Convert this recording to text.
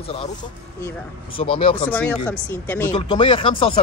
العروسة إيه بقى؟ ب 750 جنيه. 750، تمام. ب 375.